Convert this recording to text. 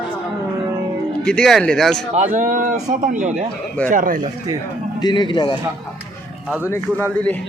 किती काय आणले ते आज? आज सात आणल्या होत्या. चार राहिल्या ते. तीन विकल्या का? अजून एक कुणाला दिली?